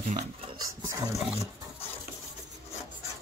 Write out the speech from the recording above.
Like this. It's gonna be.